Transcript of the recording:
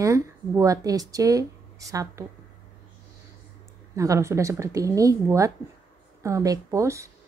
Buat SC 1. Nah, kalau sudah seperti ini, buat back post.